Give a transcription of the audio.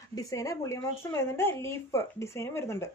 ഡിസൈന്. Bullion വർക്ക്സും വരുന്നുണ്ട്, leaf ഡിസൈനും വരുന്നുണ്ട്.